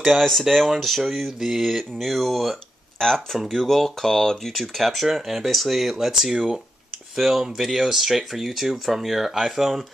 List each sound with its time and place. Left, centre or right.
0.0 s speech: centre
3.3 s speech: centre
4.0 s speech: centre
4.5 s speech: centre
5.0 s speech: centre